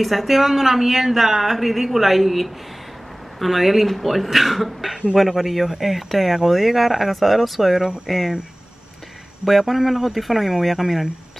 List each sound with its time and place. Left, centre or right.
0.0 s speech: centre
9.4 s speech: centre